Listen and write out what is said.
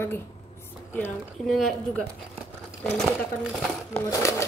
Lagi yang ini juga, dan kita akan mengocok.